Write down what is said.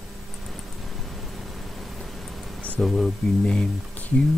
So it'll be named Q.